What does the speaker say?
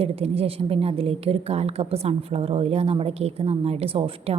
എടുത്തതിന് ശേഷം പിന്നെ അതിലേക്ക് ഒരു 1/4 cup sunflower oil, നമ്മുടെ കേക്ക് നന്നായിട്ട് സോഫ്റ്റ്.